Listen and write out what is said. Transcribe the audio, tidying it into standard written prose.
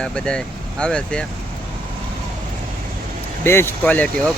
બધા આવે છે. બેસ્ટ ક્વોલિટી હો.